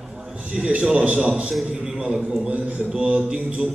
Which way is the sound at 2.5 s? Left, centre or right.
Right.